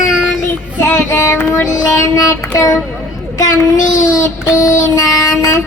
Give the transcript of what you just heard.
മുല്ല നട്ടു കണ്ണീട്ടി.